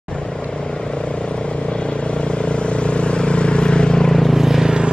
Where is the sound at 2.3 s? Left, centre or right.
Left.